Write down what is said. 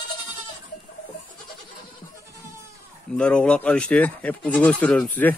Bunlar oğlaklar işte. Hep kuzu gösteriyorum size.